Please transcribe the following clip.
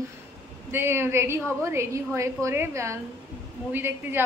Ready হব, ready হয়ে পরে মুভি দেখতে যাব।